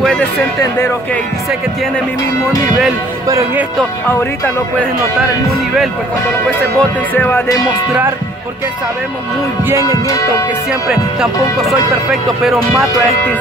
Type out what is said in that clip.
Puedes entender, ok, dice que tiene mi mismo nivel, pero en esto ahorita lo puedes notar el mismo nivel, pues cuando los jueces voten se va a demostrar, porque sabemos muy bien en esto que siempre tampoco soy perfecto, pero mato a este.